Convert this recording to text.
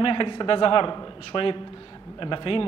الحديثة ده ظهر شوية مفاهيم.